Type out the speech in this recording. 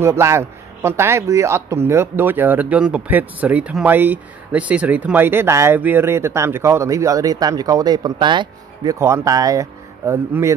ងើបឡើង ប៉ុន្តែវាអត់ទំនើបដូចរថយន្តប្រភេទស៊េរីថ្មី Lexus ស៊េរីថ្មីទេ ដែលវារេទៅតាមចង្កូត។ អានេះវាអត់រេតាមចង្កូតទេ ប៉ុន្តែវាគ្រាន់តែមាន